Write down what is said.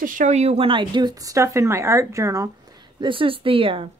To show you when I do stuff in my art journal, this is the